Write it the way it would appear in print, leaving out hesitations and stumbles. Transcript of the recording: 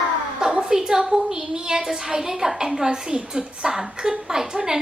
แต่ว่าฟีเจอร์พวกนี้เนี่ยจะใช้ได้กับ Android 4.3 ขึ้นไปเท่านั้น